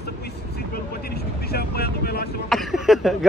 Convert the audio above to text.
Să pui zid pe lupătini și deja băiatul meu la semafor.